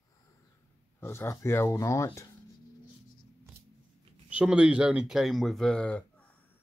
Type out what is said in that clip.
That's Happy Owl Night. Some of these only came with